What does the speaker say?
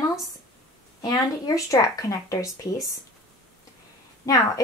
And your strap connectors piece. Now,